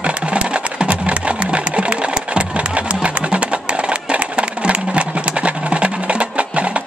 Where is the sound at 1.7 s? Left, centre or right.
Right.